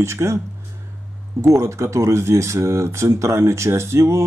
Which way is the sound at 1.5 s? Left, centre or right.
Right.